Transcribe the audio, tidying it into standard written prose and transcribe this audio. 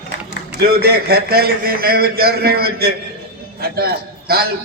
जो दे खात्याले ते नैवेद्यावर नैवेद्य. आता काल.